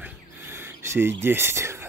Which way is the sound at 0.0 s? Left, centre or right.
Right.